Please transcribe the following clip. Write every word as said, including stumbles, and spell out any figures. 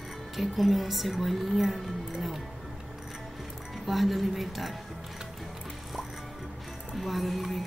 Quer comer uma cebolinha? Não. Guarda no inventário. Guarda no inventário.